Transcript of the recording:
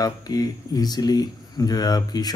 आपकी इजीली जो है आपकी।